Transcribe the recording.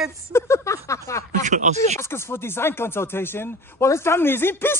Ask us for design consultation while his family is in peace.